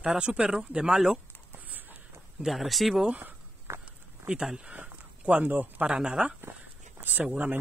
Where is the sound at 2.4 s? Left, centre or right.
Centre.